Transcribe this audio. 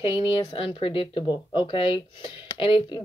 Unpredictable, okay? And if